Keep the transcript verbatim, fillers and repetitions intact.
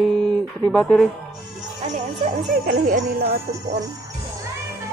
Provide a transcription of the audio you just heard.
Three battery. Ani unsa unsay kalahian nila atong kuan?